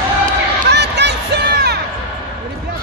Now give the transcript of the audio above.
Под кольцо!